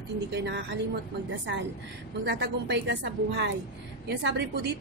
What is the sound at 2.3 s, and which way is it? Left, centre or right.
Speech, right.